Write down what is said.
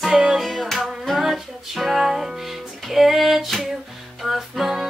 Tell you how much I try to get you off my